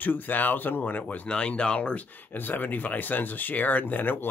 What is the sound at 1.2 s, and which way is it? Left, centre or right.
Speech, left.